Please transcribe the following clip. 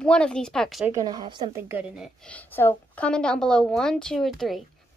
One of these packs are going to have something good in it. So comment down below 1, 2, or 3.